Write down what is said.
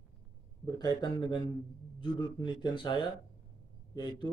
Berkaitan dengan judul penelitian saya, yaitu